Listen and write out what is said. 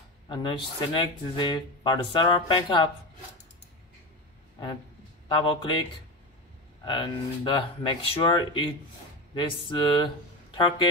And then select the Batocera backup and double click and make sure this target.